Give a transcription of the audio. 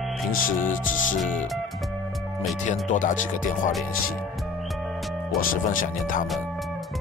平时只是每天多打几个电话联系。我十分想念他们。